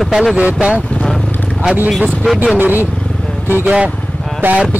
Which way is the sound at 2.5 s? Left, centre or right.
Right.